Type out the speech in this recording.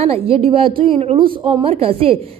Iyo dhibaatooyin culus oo markaasi.